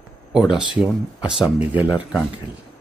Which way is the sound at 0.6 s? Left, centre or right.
Centre.